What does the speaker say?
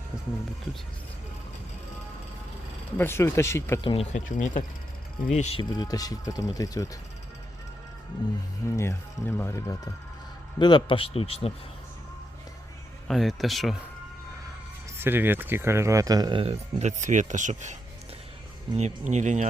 Сейчас, может быть, тут есть. Большую тащить потом не хочу. Мне так вещи буду тащить потом вот эти вот. Не, нема, ребята. Было б поштучно. А это что? Серветки колору, это до цвета, чтоб не линяли.